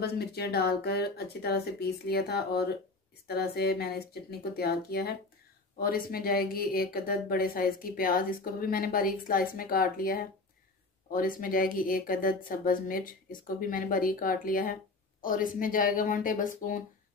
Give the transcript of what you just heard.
बस मिर्चें डालकर अच्छी तरह से पीस लिया था और इस तरह से मैंने इस चटनी को तैयार किया है। और इसमें जाएगी एक अदद बड़े साइज़ की प्याज, इसको भी मैंने बारीक स्लाइस में काट लिया है। और इसमें जाएगी एक अदद सब्ज़ मिर्च, इसको भी मैंने बारीक काट लिया है। और इसमें जाएगा 1 टेबल स्पून।